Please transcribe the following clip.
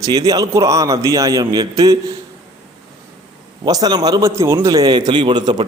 செய்தி அல் குர்ஆன் அத்தியாயம் 8 வசனம் 61 தெளிவுபடுத்தப்பட்டு.